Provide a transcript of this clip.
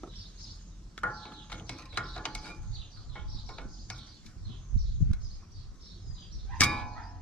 (no speech)